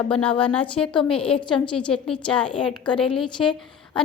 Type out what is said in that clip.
બનાવવાના છે. તો મેં 1 ચમચી જેટલી ચા એડ કરેલી છે.